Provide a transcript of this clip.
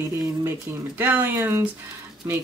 Making medallions,